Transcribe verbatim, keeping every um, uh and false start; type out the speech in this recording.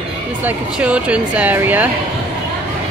There's like a children's area.